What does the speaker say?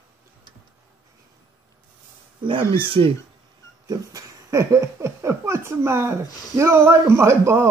Let me see. What's the matter? You don't like my bow?